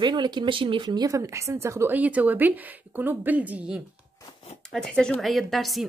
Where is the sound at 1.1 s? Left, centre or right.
Right.